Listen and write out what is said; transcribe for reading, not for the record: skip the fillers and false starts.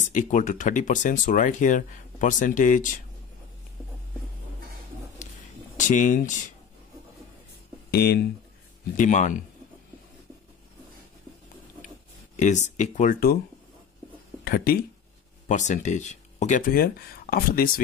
Equal to 30%. So right here percentage change in demand is equal to 30 percentage. Okay, up to here. After this we